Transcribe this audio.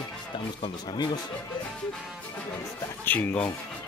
Estamos con los amigos. Está chingón.